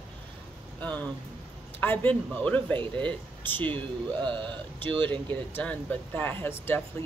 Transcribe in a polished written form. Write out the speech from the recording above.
I've been motivated to do it and get it done, but that has definitely